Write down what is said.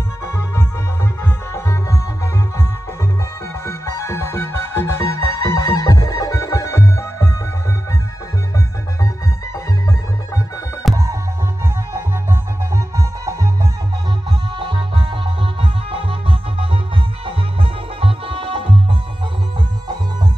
(no speech)